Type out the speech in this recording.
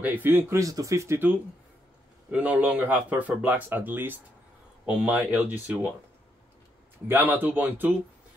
Okay, if you increase it to 52, you no longer have perfect blacks, at least on my LG C1. Gamma 2.2.